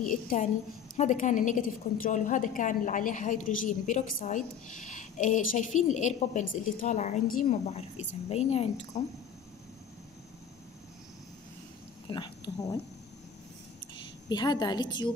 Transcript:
الثاني. هذا كان ال negative control وهذا كان اللي عليه hydrogen peroxide. شايفين ال air bubbles اللي طالعه عندي؟ ما بعرف إذا مبينة عندكم، ممكن احطه هون بهذا ال tube.